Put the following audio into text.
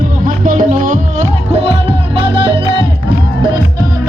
Hatol loi kuanor badaile.